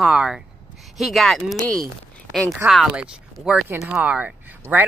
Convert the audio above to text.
Hard. He got me in college working hard. Right.